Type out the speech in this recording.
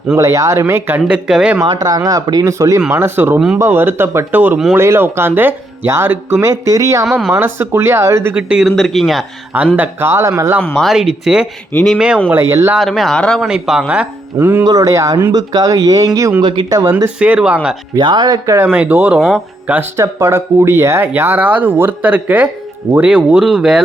உங்களை யாருமே கண்டுக்கவே மாட்றாங்க அப்படின்னு சொல்லி மனசு ரொம்ப வருத்தப்பட்டு ஒரு மூலையில் உட்காந்து யாருக்குமே தெரியாமல் மனசுக்குள்ளேயே அழுதுகிட்டு இருந்திருக்கீங்க. அந்த காலமெல்லாம் மாறிடுச்சு. இனிமே உங்களை எல்லாருமே அரவணைப்பாங்க. உங்களுடைய அன்புக்காக ஏங்கி உங்ககிட்ட வந்து சேருவாங்க. வியாழக்கிழமை தோறும் கஷ்டப்படக்கூடிய யாராவது ஒருத்தருக்கு ஒரே ஒரு வேளை.